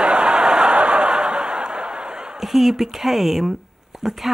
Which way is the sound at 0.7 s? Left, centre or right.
Right.